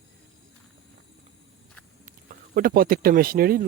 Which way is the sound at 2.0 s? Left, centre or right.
Right.